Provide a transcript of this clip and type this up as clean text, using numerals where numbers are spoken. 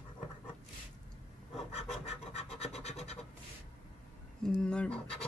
No.